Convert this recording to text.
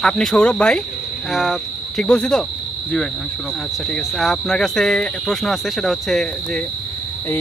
আপনি সৌরভ ভাই, ঠিক বলছি তো? জি ভাই, আমি সৌরভ। আচ্ছা ঠিক আছে। আপনার কাছে প্রশ্ন আছে, সেটা হচ্ছে যে এই